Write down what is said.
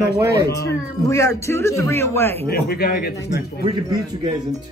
Away. We are 2 to 3 away. Yeah, we gotta get this next one. We can beat you guys in